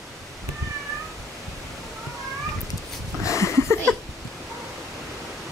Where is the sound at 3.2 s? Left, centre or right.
Left.